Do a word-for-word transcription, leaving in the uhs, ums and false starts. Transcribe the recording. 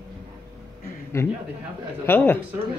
Mm-hmm. Yeah, they have as a Hell yeah. public service.